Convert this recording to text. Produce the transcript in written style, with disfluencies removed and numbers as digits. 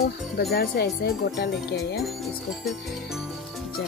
बाजार से ऐसे ही गोटा लेके आया, इसको फिर।